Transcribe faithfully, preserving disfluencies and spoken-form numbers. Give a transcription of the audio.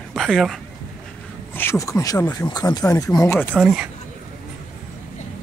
البحيرة. ونشوفكم إن شاء الله في مكان ثاني، في موقع ثاني.